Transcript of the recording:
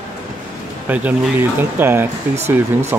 ไปจันทบุรีตั้งแต่ตี 4ถึง